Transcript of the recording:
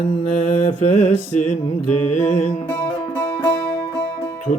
Nefesimdin.